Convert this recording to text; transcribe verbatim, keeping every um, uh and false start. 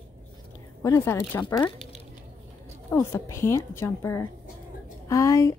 What is that, a jumper? Oh, it's a pant jumper. I